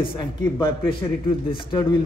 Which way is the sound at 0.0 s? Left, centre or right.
Centre.